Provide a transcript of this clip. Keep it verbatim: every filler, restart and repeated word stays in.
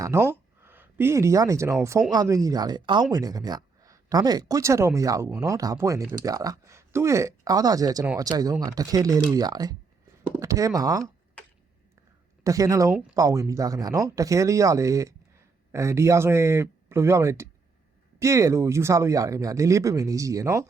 နော်ပြီးရင်ဒီကနေကျွန်တော်ဖုန်းအားသွင်းကြည့်တာလေအားဝင်တယ်ခင်ဗျဒါမဲ့quick charge တော့မရဘူးပေါ့နော်ဒါပွင့်နေပြပြတာသူ့ရဲ့အားသာချက်ကျွန်တော်အကြိုက်ဆုံးကဓာတ်ခဲလဲလို့ရတယ်အထဲမှာဓာတ်ခဲနှစ်လုံးပါဝင်ပြီးသားခင်ဗျနော်ဓာတ်ခဲလေးရလေအဲဒီဟာဆိုရင်ဘယ်လိုပြောရမလဲပြည့်တယ်လို့ယူဆလို့ရတယ်ခင်ဗျလေးလေးပင်ပင်လေးရှိရနော်။